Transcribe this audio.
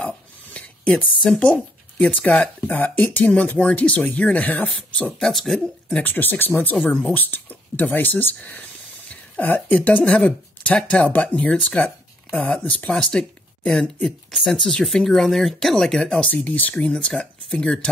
It's simple. It's got 18-month warranty, so a year and a half. So that's good. An extra 6 months over most devices. It doesn't have a tactile button here. It's got this plastic, and it senses your finger on there, kind of like an LCD screen that's got finger